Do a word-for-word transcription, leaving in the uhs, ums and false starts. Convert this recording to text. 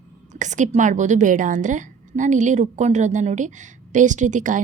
Skip ಮಾಡ್ಬೋದು ಬೇಡ ಅಂದರೆ. ನಾನು ಇಲ್ಲಿ ರುಬ್ಕೊಂಡಿರೋದನ್ನ ನೋಡಿ, ಪೇಸ್ಟ್ ರೀತಿ ಕಾಯಿ.